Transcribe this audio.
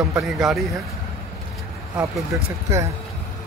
Company की गाड़ी है, आप लोग देख सकते हैं।